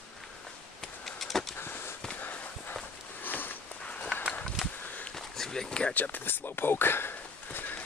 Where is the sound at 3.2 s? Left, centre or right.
Left.